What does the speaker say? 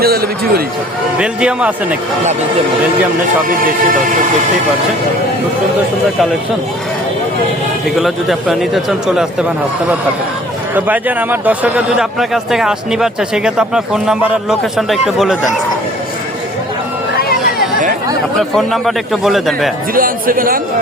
তাহলে বিক্রি করি। বেলজিয়াম আছে নাকি? না, বেলজিয়াম নেই। বেলজিয়াম নেই, সবই দেশি। দর্শক দেখতেই পাচ্ছেন, খুব সুন্দর সুন্দর কালেকশন। এগুলো যদি আপনারা নিতে চান, চলে আসতে পারেন হাসনাবাদ হাটে। তো ভাইজান, আমার দর্শকরা যদি আপনার কাছ থেকে হাঁস নিবার চায়, সেক্ষেত্রে আপনার ফোন নাম্বার আর লোকেশনটা একটু বলে দেন। হ্যাঁ। আপনার ফোন নাম্বারটা একটু বলে দেন ভাইয়া। 0171।